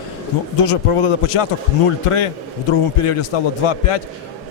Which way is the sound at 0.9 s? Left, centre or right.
Left.